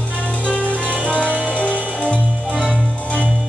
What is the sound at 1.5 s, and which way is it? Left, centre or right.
Music, left.